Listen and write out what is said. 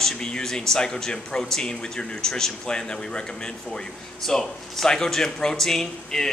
Should be using Psychogym Protein with your nutrition plan that we recommend for you. So, Psychogym Protein